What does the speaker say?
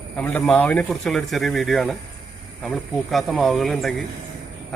നമ്മളുടെ മാവിനെ കുറിച്ചുള്ളൊരു ചെറിയ വീഡിയോ ആണ്. നമ്മൾ പൂക്കാത്ത മാവുകളുണ്ടെങ്കിൽ